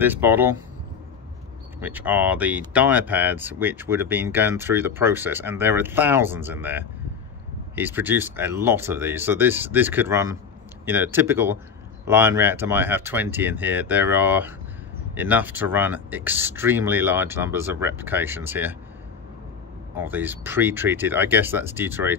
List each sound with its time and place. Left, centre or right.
0.0 s speech: centre
1.8 s speech: centre
20.0 s speech: centre